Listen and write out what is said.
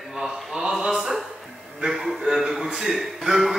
Wacht, wat was het? De koetsier. De.